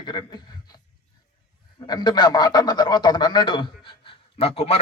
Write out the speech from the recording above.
రండి. అంటే నా మాట అన్న తర్వాత అతను అన్నాడు, నా కుమారుడు.